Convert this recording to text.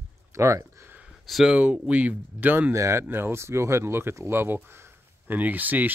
All right, so we've done that. Now let's go ahead and look at the level, and you can see